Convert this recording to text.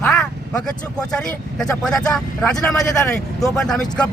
हा भगतसिंग कोश्यारी त्याच्या पदाचा राजीनामा देणार नाही तोपर्यंत आम्ही गप.